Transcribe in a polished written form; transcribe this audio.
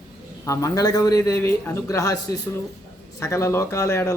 ఆ మంగళగౌరీదేవి అనుగ్రహాశీస్సులు సకల లోకాల ఎడల.